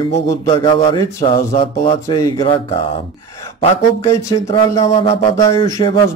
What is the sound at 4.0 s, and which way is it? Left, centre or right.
Speech, centre.